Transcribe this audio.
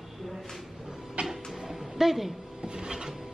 네네.